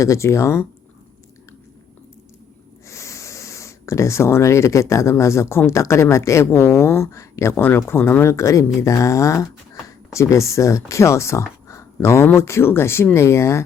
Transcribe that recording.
그죠? 그래서 오늘 이렇게 따듬어서 콩 따까리만 떼고 오늘 콩나물 끓입니다. 집에서 키워서 너무 키우기가 쉽네요.